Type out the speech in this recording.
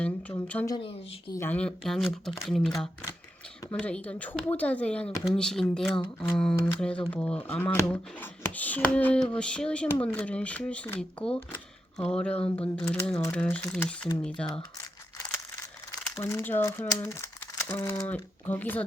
좀 천천히 해주시기 양해 부탁드립니다. 먼저 이건 초보자들이 하는 공식인데요. 그래서 뭐 아마도 쉬우신 분들은 쉬울 수도 있고 어려운 분들은 어려울 수도 있습니다. 먼저 그러면 거기서.